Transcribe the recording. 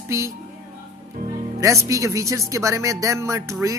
Recipe के features के बारे में। Them to read.